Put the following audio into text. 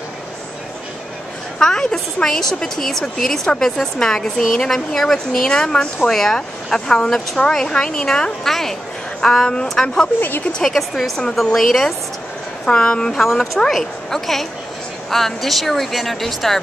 Hi, this is Maisha Batiste with Beauty Store Business Magazine, and I'm here with Nina Montoya of Helen of Troy. Hi, Nina. Hi. I'm hoping that you can take us through some of the latest from Helen of Troy. Okay. This year we've introduced our